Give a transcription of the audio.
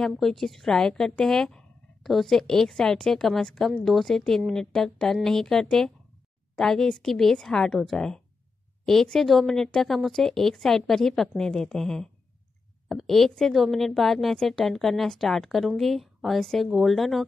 हम कोई चीज़ फ्राई करते हैं तो उसे एक साइड से कम से कम 2 से 3 मिनट तक टर्न नहीं करते ताकि इसकी बेस हार्ड हो जाए। 1 से 2 मिनट तक हम उसे एक साइड पर ही पकने देते हैं। अब 1 से 2 मिनट बाद मैं इसे टर्न करना स्टार्ट करूँगी और इसे गोल्डन और